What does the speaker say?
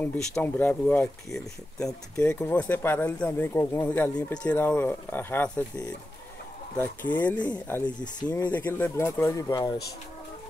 Um bicho tão bravo igual aquele. Tanto que é que eu vou separar ele também com algumas galinhas para tirar a raça dele. Daquele ali de cima e daquele branco lá de baixo.